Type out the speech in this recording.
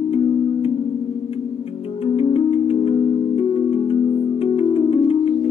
(no speech)